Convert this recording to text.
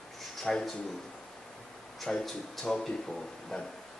Try to tell people that.